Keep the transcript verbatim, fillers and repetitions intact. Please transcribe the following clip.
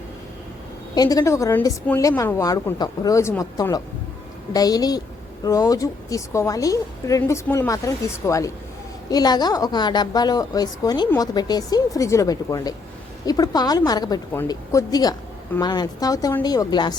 ఎందుకంటే ఒక రెండు స్పూన్లే మనం వాడుకుంటాం రోజు మొత్తంలో. డైలీ రోజు తీసుకోవాలి, రెండు స్పూన్లు మాత్రమే తీసుకోవాలి. ఇలాగా ఒక డబ్బాలో వేసుకొని మూత పెట్టేసి ఫ్రిడ్జ్లో పెట్టుకోండి. ఇప్పుడు పాలు మరగపెట్టుకోండి. కొద్దిగా మనం ఎంత తాగుతామండి, ఒక గ్లాస్.